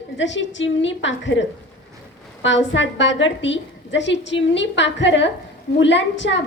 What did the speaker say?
जशी चिमणी पाखर, पावसात बागडती जशी चिमणी पाखर, मुलांच्या.